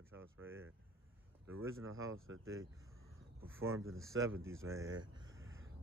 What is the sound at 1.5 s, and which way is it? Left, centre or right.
Speech, right.